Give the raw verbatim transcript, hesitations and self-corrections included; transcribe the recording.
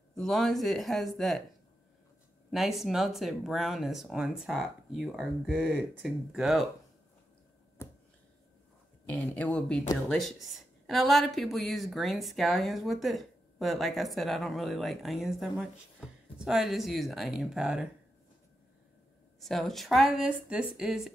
As long as it has that nice melted brownness on top, you are good to go. And it will be delicious. And a lot of people use green scallions with it, but like I said, I don't really like onions that much. So I just use onion powder. So try this. This is